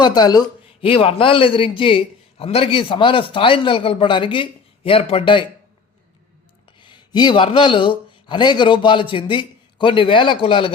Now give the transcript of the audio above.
మతాలు ఈ వర్ణాలను ఎదిరించి అందరికీ సమాన స్థాయిని నెలకొల్పడానికి ఏర్పడ్డాయి. ఈ వర్ణాలు అనేక రూపాలు చెంది కొన్ని వేల కులాలుగా.